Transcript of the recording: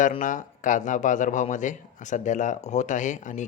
सुधारणा कांदा बाजारभावामध्ये सध्याला होत आहे आणि.